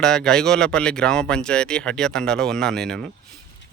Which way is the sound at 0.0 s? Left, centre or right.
Centre.